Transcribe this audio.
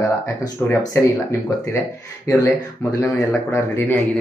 ಯಾಕಂದ್ರೆ story option ಇಲ್ಲ, ನಿಮ್ಗೆ ಗೊತ್ತಿದೆ. ಇರಲಿ, ಮೊದಲನೇ ಎಲ್ಲ ಕೂಡ ರೆಡಿನೇ ಆಗಿದೆ.